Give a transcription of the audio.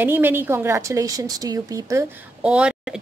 Many many congratulations to you people. और